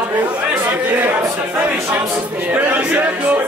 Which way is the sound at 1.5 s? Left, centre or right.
Right.